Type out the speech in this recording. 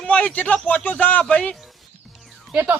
મોય કેટલો પહોંચ્યો છે આ ભાઈ? એ તો.